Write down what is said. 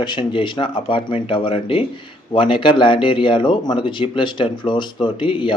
Construction చేసిన apartment tower అండి. 1 acre land ఏరియాలో మనకు G+10 floors తోటి ఈ.